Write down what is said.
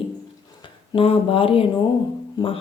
నా భార్యను.